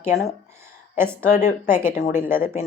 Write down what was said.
ബാക്കിയാണ് എക്സ്ട്രാ ഒരു പാക്കറ്റും കൂടി ഉള്ളത്. പിന്നെ.